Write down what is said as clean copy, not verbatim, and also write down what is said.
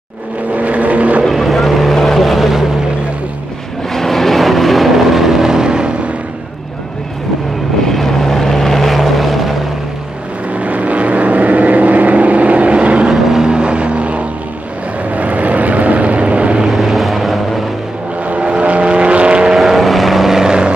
(no speech)